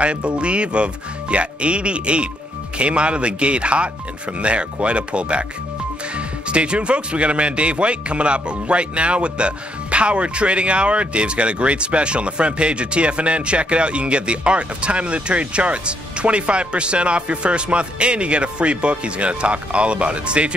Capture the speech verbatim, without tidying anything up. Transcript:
I believe, of, yeah, eighty-eight. Came out of the gate hot, and from there, quite a pullback. Stay tuned, folks. We got our man Dave White coming up right now with the Power Trading Hour. Dave's got a great special on the front page of T F N N. Check it out. You can get the art of time of the trade charts, twenty-five percent off your first month, and you get a free book. He's gonna talk all about it. Stay tuned.